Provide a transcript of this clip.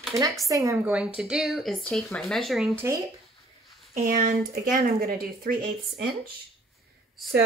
The next thing I'm going to do is take my measuring tape, and again, I'm going to do 3/8 inch. So